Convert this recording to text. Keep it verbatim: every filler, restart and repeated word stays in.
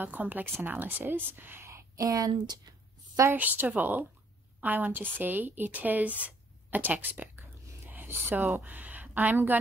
Complex Analysis. And first of all, I want to say it is a textbook. So I'm gonna